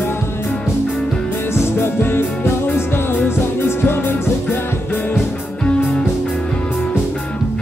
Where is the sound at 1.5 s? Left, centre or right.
Left.